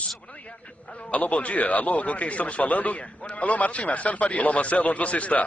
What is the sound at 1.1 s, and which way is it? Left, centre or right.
A man's voice, left.